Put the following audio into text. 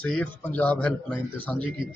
Safe Punjab help line تے سانجھی کیتی۔